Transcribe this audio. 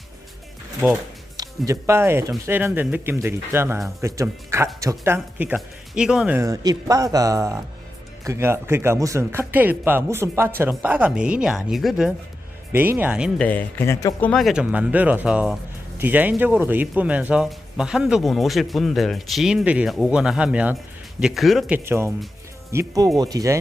뭐 이제 바에 좀 세련된 느낌들이 있잖아. 그 좀 적당. 그러니까 이거는 이 바가 그러니까 무슨 칵테일 바 무슨 바처럼 바가 메인이 아니거든. 메인이 아닌데 그냥 조그맣게 좀 만들어서 디자인적으로도 이쁘면서 뭐 한두 분 오실 분들 지인들이 오거나 하면 이제 그렇게 좀 이쁘고 디자인.